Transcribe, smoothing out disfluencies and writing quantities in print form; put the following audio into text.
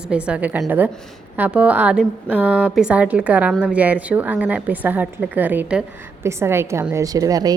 സ്പേസൊക്കെ കണ്ടത്. അപ്പോൾ ആദ്യം പിസ്സ ഹട്ടിൽ കയറാമെന്ന് വിചാരിച്ചു. അങ്ങനെ പിസ്സ ഹട്ടിൽ കയറിയിട്ട് പിസ്സ കഴിക്കാമെന്ന് വിചാരിച്ചു. ഒരു